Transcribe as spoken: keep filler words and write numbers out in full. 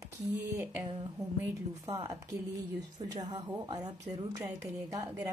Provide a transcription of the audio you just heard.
कि ये homemade loofah आपके लिए यूज़फुल रहा हो और आप ज़रूर ट्राई करिएगा। अगर।